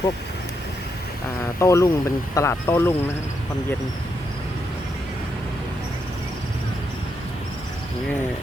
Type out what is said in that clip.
พวก โต้รุ่งเป็นตลาดโต้รุ่งนะฮะตอนเย็น นี่